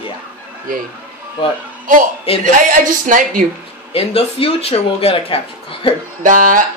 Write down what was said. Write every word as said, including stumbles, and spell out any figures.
Yeah. Yay. But oh, in the, I, I just sniped you. In the future, we'll get a capture card. That.